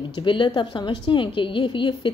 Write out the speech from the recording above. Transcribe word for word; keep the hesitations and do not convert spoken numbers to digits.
जिबिल्लत आप समझते हैं कि ये ये।